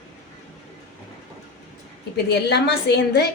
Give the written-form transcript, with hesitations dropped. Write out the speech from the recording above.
இப்போ இது எல்லாமே சேர்ந்து